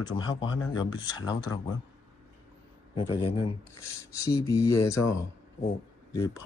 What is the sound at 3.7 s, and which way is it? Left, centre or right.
Speech, left.